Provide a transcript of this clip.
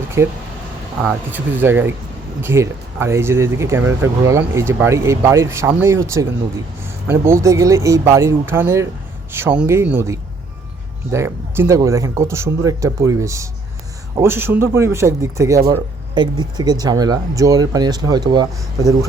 ক্ষেত আর কিছু কিছু জায়গায় ঘের। আর এই যে এদিকে ক্যামেরাটা ঘোরালাম, এই যে বাড়ি, এই বাড়ির সামনেই হচ্ছে নদী। মানে বলতে গেলে এই বাড়ির উঠানের সঙ্গেই নদী। চিন্তা করে দেখেন কত সুন্দর একটা পরিবেশ। অবশ্য সুন্দর পরিবেশ একদিক থেকে, আবার একদিক থেকে ঝামেলা। জোয়ারের পানি আসলে হয়তোবা তাদের উঠান।